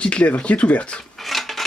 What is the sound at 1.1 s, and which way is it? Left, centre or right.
Filing, centre.